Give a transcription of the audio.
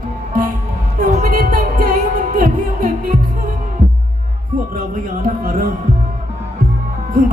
เราไม่ได้ตั้งใจให้มันเกิดเรื่องแบบนี้ขึ้น พวกเราพญานาคราช เพิ่ง